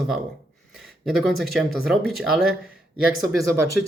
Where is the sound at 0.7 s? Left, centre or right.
Centre.